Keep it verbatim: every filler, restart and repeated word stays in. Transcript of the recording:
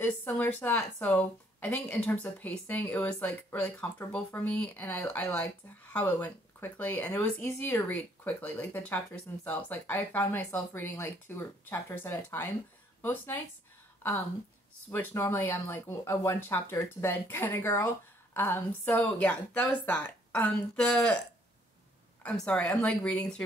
is similar to that. So I think in terms of pacing, it was like really comfortable for me, and I, I liked how it went quickly, and it was easy to read quickly, like the chapters themselves. Like I found myself reading like two chapters at a time most nights, um, which normally I'm like a one chapter to bed kind of girl. Um, so yeah, that was that. Um, the, I'm sorry, I'm like reading through